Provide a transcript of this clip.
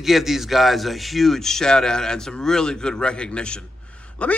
Give these guys a huge shout out and some really good recognition. Let me